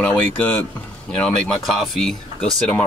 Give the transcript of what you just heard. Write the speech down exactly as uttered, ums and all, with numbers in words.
When I wake up, you know, I make my coffee, go sit on my